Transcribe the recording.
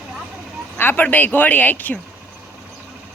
આપણ બે ઘોડી આખ્યું.